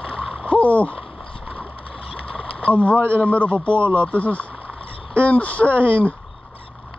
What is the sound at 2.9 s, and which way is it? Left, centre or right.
Speech, right.